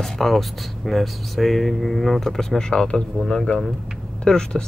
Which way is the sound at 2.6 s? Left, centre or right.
Centre.